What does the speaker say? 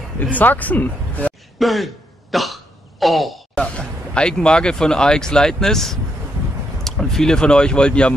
In Sachsen? Ja. Nein, doch. Oh. Ja. Eigenmarke von AX Lightness. Und viele von euch wollten ja